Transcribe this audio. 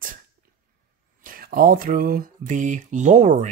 All through the lowering.